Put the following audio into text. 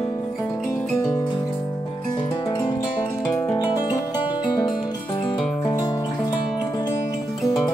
(no speech)